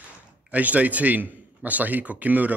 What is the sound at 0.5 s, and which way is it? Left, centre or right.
A man's voice, right.